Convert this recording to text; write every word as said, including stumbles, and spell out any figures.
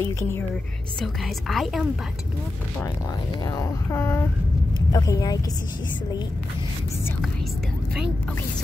You can hear her. So guys, I am about to do a prank right now, huh? Okay, now you can see she's asleep. So guys, the prank, okay, so.